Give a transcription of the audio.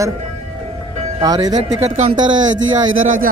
और इधर ticket counter है जी, इधर आ जा।